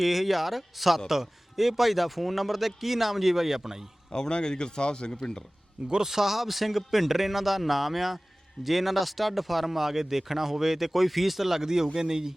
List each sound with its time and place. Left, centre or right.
0.0 s speech: centre
4.3 s speech: left
5.9 s speech: centre
11.6 s speech: centre